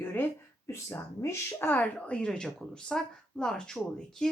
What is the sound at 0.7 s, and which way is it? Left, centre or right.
Speech, left.